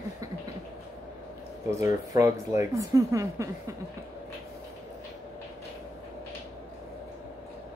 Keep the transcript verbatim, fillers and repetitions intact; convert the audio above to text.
Those are frog's legs.